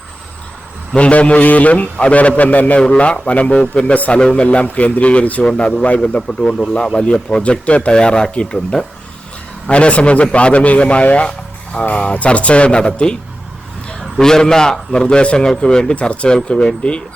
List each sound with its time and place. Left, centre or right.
0.9 s a man's voice: left
2.8 s a man's voice: left
4.2 s a man's voice: centre
9.6 s a man's voice: left